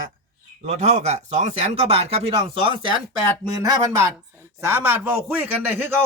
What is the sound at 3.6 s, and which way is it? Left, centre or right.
A man's voice, right.